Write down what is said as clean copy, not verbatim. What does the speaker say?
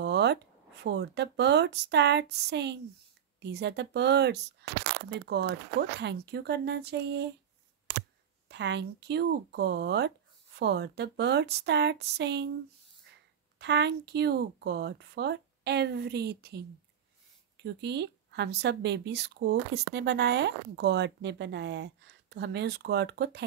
God for the birds that sing. These are the birds. हमें God को thank you करना चाहिए। Thank you God for the birds that sing. Thank you God for everything. क्योंकि हम सब babies को किसने बनाया है? गॉड ने बनाया है, तो हमें उस गॉड को thank.